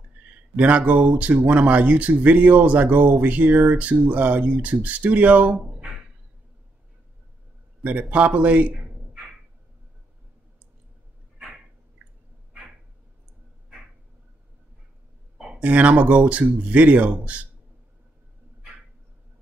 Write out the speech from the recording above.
Then I go to one of my YouTube videos. I go over here to YouTube Studio. Let it populate. And I'm gonna go to videos.